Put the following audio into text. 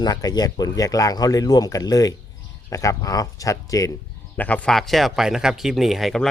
นักก็แยกบนแยกล่างเขาเลยร่วมกันเลย นะครับเอาชัดเจนนะครับ ฝากแชร์ออกไปนะครับคลิปนี้ให้กำลัง